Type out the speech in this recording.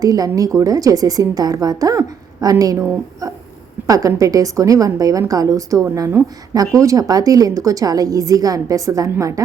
అన్నీ కూడా చేసేసిన తర్వాత నేను పక్కన పెట్టేసుకొని 1 by 1 కాలుస్తూ ఉన్నాను. నాకు చపాతీలు ఎందుకో చాలా ఈజీగా అనిపిస్తుంది అనమాట.